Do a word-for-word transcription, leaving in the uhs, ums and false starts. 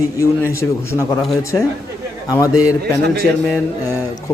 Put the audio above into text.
Union হিসেবে ঘোষণা করা হয়েছে। আমাদের প্যানেল চেয়ারম্যান।